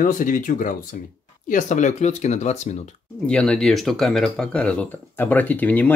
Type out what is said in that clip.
99 градусами. И оставляю клёцки на 20 минут. Я надеюсь, что камера покажет. Вот обратите внимание.